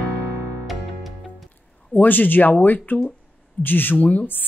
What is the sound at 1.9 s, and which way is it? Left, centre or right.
Speech, left.